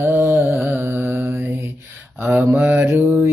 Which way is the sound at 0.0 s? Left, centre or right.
Right.